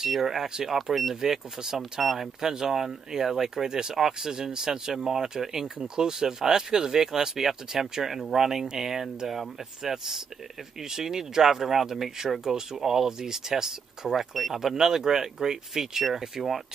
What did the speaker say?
You're actually operating the vehicle for some time. Depends on, yeah, like right this oxygen sensor monitor inconclusive. That's because the vehicle has to be up to temperature and running, and so you need to drive it around to make sure it goes through all of these tests correctly. But another great, great feature if you want